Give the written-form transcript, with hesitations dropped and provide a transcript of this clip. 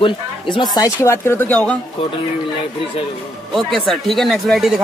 बिल्कुल। इसमें साइज की बात करें तो क्या होगा? कॉटन में मिल जाएगा, फ्री साइज होगा। ओके सर, ठीक है, नेक्स्ट वैरायटी दिखा।